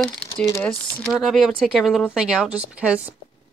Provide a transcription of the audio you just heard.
do this. I might not be able to take every little thing out just because.